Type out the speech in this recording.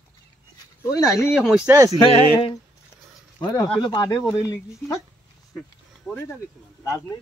তই নাহিলি সমস্যাই আছিলে। মই ভাবছিলো পাদে পৰিল নেকি। পৰি থাকিছো। লাজ নাই।